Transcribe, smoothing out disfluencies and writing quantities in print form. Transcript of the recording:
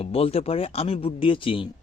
বলতে পারে আমি ভোট দিয়েছি।